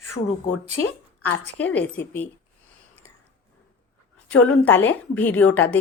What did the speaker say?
শুরু করছি আজকের রেসিপি। চলুন তাহলে ভিডিওটা।